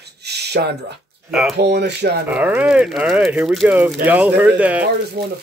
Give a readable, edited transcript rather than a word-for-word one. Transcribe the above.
Chandra. You're pulling a Chandra. All right, here we go. Y'all heard that. The hardest one to